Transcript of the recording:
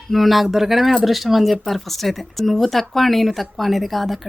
నువ్వు నాకు దొరకడమే అదృష్టం అని చెప్పారు ఫస్ట్ అయితే. నువ్వు తక్కువ నేను తక్కువ అనేది కాదు అక్కడ.